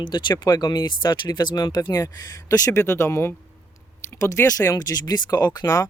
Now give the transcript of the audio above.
Do ciepłego miejsca, czyli wezmę ją pewnie do siebie do domu. Podwieszę ją gdzieś blisko okna.